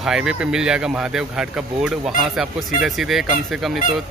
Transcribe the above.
highway पे मिल जाएगा महादेव घाट का बोर्ड, वहाँ से आपको सीधे सीधे कम से कम नहीं तो